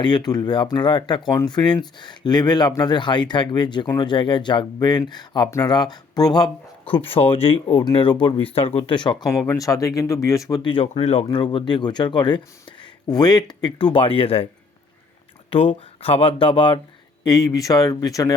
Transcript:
বাড়িয়ে তুলবে। আপনারা একটা কনফিডেন্স লেভেল আপনাদের হাই থাকবে, যে কোনো জায়গায় যাবেন আপনারা প্রভাব খুব সহজেই অন্যের ওপর বিস্তার করতে সক্ষম হবেন। সাথে কিন্তু বৃহস্পতি যখনই লগ্নের ওপর দিয়ে গোচর করে ওয়েট একটু বাড়িয়ে দেয়। তো খাবার দাবার এই বিষয়ের পিছনে।